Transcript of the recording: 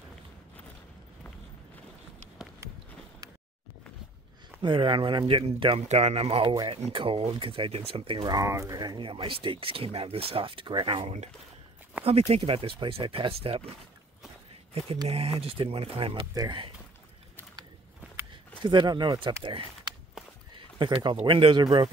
Later on when I'm getting dumped on, I'm all wet and cold because I did something wrong, or my stakes came out of the soft ground. I'll be thinking about this place I passed up. Thinking, nah, I just didn't want to climb up there. It's because I don't know what's up there. Look like all the windows are broken.